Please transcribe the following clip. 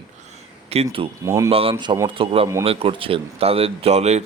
কিন্তু মোহনবাগান সমর্থকরা মনে করছেন তাদের দলের।